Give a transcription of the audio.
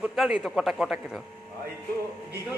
Kali itu kotak-kotak itu. Oh, itu gigi.